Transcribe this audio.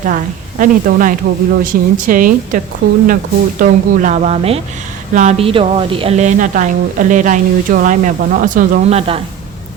တိုင်အဲ့ဒီ၃တိုင်ထိုးပြီးလို့ရှိရင် chain တစ်ခုနှစ်ခုသုံးခုလာပါမယ်။လာပြီးတော့ဒီအလဲနှစ်တိုင်ကိုအလဲတိုင်တွေကိုကျော်လိုက်မယ်ပေါ့နော်အစွန်ဆုံးနှစ်တိုင်။